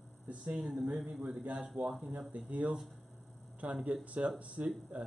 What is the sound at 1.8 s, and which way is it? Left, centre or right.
Speech, right.